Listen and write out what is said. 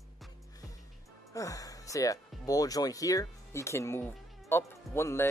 So yeah, ball joint here. He can move up one leg.